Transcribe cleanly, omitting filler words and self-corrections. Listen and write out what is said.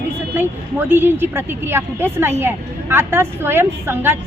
दिसत नाही, मोदीजींची प्रतिक्रिया कुठेच नाही आहे. आता स्वयं संघात.